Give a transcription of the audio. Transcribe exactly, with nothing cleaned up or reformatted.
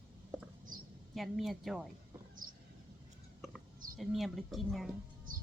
ยันเมียจ่อย ยันเมียบ่ได้กินหยัง.